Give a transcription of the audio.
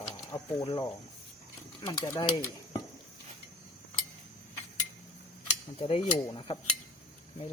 เอาปูนหล่อ มันจะได้ อยู่นะครับ ไม่